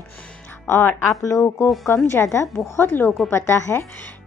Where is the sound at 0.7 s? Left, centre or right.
Left.